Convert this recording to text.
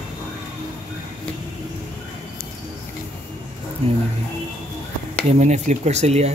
ये मैंने फ्लिपकार्ट से लिया है।